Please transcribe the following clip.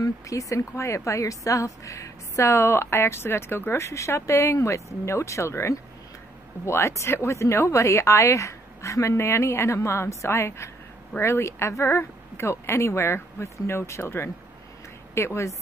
Peace and quiet by yourself. So I actually got to go grocery shopping with no children. What? With nobody. I'm a nanny and a mom, so I rarely ever go anywhere with no children. It was